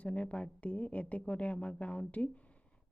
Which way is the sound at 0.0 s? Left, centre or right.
Left.